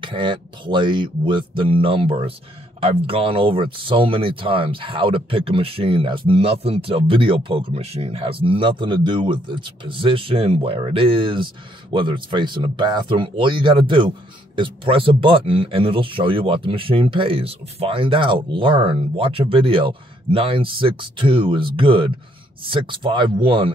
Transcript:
Can't play with the numbers. I've gone over it so many times how to pick a machine. Has nothing to, a video poker machine has nothing to do with its position, where it is, whether it's facing a bathroom. All you got to do is press a button and it'll show you what the machine pays. Find out, learn, watch a video. 962 is good. 651.